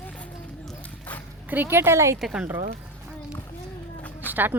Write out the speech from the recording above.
Cricket ಎಲ್ಲ ಐತೆ ಕಣ್ರು. Start.